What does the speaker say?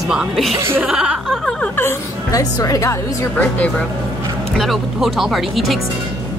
Vomiting. I swear to God, it was your birthday, bro. That hotel party, he takes.